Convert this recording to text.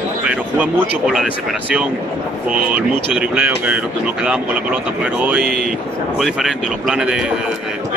Pero fue mucho por la desesperación, por mucho dribleo que nos quedábamos con la pelota, pero hoy fue diferente. Los planes de